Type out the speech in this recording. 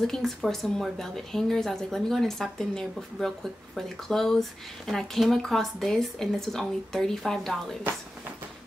Looking for some more velvet hangers. I was like, let me go ahead and stop in there real quick before they close. And I came across this, and this was only $35.